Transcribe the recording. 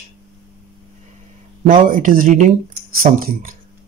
Now it is reading something.